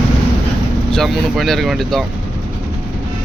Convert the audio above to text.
ஜம்முன்னு போயிட்டே இருக்க வேண்டியது தான்.